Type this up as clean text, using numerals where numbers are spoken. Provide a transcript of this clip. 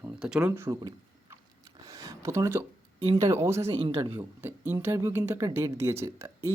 তো চলুন শুরু করি। প্রথমে হচ্ছে অবশেষে ইন্টারভিউ। তো ইন্টারভিউ কিন্তু একটা ডেট দিয়েছে। তা এই